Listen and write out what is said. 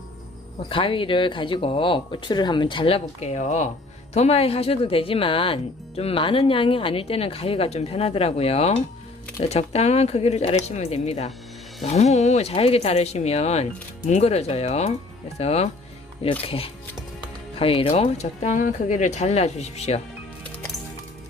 가위를 가지고 고추를 한번 잘라 볼게요. 도마에 하셔도 되지만 좀 많은 양이 아닐 때는 가위가 좀 편하더라고요. 적당한 크기로 자르시면 됩니다. 너무 잘게 자르시면 뭉그러져요. 그래서 이렇게 가위로 적당한 크기를 잘라 주십시오.